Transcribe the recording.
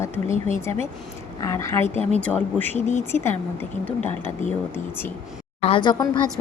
হলেই হয়ে যাবে। আর হাঁড়িতে আমি জল বসিয়ে দিয়েছি, তার মধ্যে কিন্তু ডালটা দিয়েও দিয়েছি। ডাল যখন ভাজবে।